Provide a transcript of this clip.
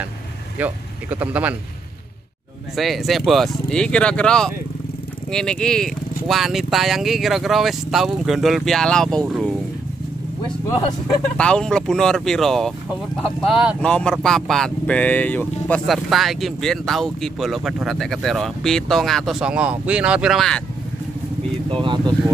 Yuk, ikut teman-teman. Sik, sik, Bos. Iki kira-kira ngene iki wanita yang iki kira-kira wis tau gondol piala apa urung? Wis, Bos. Tau mlebu nomor piro? Nomor 4. Nomor 4 beyo. Peserta iki mbiyen tau ki bolo padha ora tek ketero. 709. Kuwi nomor piro, Mas? 700.